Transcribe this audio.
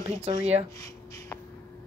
Pizzeria.